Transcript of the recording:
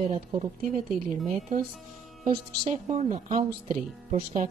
Aferat korruptive të Ilir Metës është fshehur në Austri, për shkak.